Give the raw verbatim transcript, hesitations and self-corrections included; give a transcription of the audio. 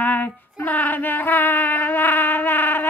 La la la la.